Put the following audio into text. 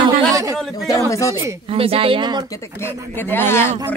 Anda ya. Que te haga.